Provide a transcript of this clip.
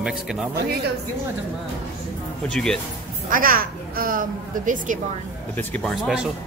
Mexican omelet. Oh, here goes. What'd you get? I got the Biscuit Barn. The Biscuit Barn special?